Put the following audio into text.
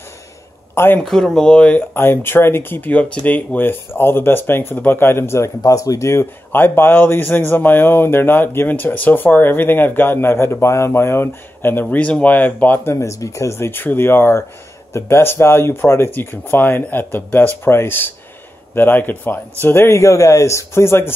I am Cooter Malloy. I am trying to keep you up to date with all the best bang for the buck items that I can possibly do. I buy all these things on my own. They're not given to... So far, everything I've gotten, I've had to buy on my own. And the reason why I've bought them is because they truly are the best value product you can find at the best price that I could find. So there you go, guys. Please like the